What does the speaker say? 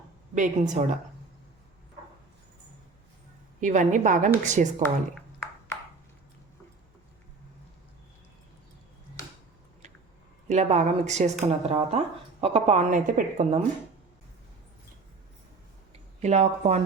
Baking soda. ఇవన్నీ బాగా mix చేసుకోవాలి. ఇలా బాగా మిక్స్ చేసుకున్న తర్వాత ఒక పాన్ అయితే పెట్టుకుందాం. ఇలా ఒక పాన్.